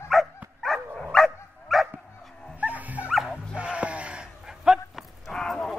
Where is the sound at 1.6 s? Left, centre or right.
Centre.